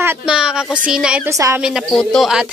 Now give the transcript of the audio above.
Lahat mga kakusina, ito sa amin na puto at